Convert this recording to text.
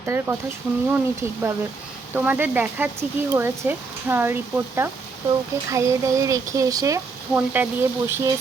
ডাক্তারের কথা শুনিও নি ঠিকভাবে। তোমাদের দেখাচ্ছি কি হয়েছে রিপোর্টটা। তো ওকে খাইয়ে দাইয়ে রেখে এসে ফোনটা দিয়ে বসিয়ে।